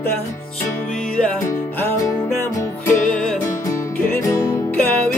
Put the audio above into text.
Su vida a una mujer que nunca.